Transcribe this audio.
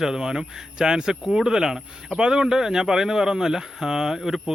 Chance കൂടുതലാണ്. അപ്പോൾ അതുകൊണ്ട് ഞാൻ പറയുന്നത് വേറെ ഒന്നുമല്ല, ഒരു